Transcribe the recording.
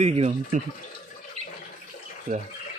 ഇരിക്കുന്നു. ഇതാ.